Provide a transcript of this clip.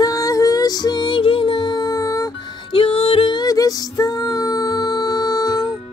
不思議な夜でした。